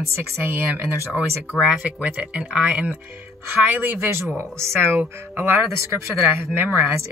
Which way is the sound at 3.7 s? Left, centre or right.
Right.